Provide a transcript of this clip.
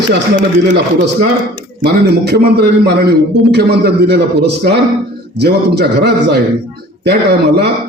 शासनानं दिलेला पुरस्कार, माननीय मुख्यमंत्र्यांनी, माननीय उपमुख्यमंत्र्यांनी दिलेला पुरस्कार जेव्हा तुमच्या घरात जाईल, त्या टायमाला.